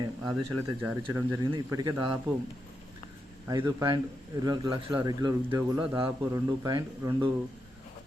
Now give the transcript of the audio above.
ఆదేశాలు అయితే జారీ చేయడం జరిగింది. ఇప్పటికే దాదాపు 5.21 లక్షల రెగ్యులర్ ఉద్యోగుల్లో దాదాపు 2.2.